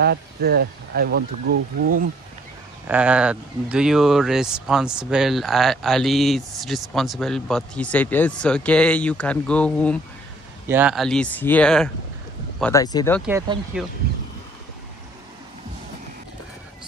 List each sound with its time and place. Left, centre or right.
0.0 s speech: right
2.9 s speech: centre
13.3 s speech: centre